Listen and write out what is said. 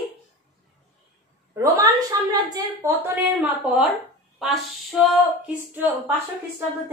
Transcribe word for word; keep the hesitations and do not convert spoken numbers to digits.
Roman সাম্রাজ্যের পতনের পর পাঁচশো খ্রিস্ট পাঁচশো খ্রিস্টাব্দ।